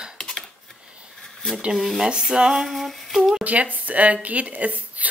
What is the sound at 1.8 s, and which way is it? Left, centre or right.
Speech, centre.